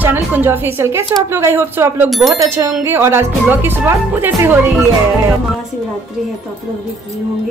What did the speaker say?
Channel कुंज official. कैसे हो आप लोग? I hope so आप लोग बहुत अच्छे होंगे। और आज की ब्लॉग की शुरुआत पूजा से हो रही है। महाशिवरात्रि है तो आप लोग भी किए होंगे।